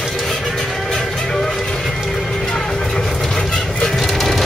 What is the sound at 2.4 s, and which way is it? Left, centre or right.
Vehicle, centre.